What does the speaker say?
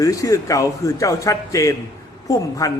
รือชื่อเก่าคือเจ้าชัดเจนพุ่มพัน